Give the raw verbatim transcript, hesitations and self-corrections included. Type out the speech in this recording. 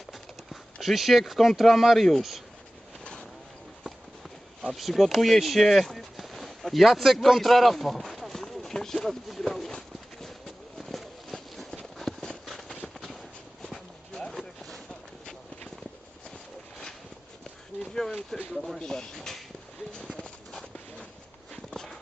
Krzysiek kontra Mariusz. A przygotuje się Jacek kontra Rafał. Pierwszy raz wygrałem. Nie wziąłem tego właśnie.